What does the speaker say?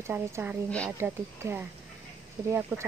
Cari-cari nggak ada tiga. Jadi aku